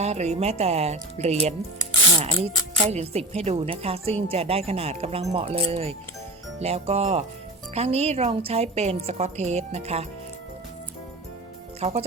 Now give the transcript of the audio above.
หรือแม้แต่เหรียญอันนี้ใช้เหรียญ10ให้ดูนะคะ ซึ่งจะได้ขนาดกำลังเหมาะเลย แล้วก็ครั้งนี้ลองใช้เป็นสกอตเทปนะคะ เขาก็จะ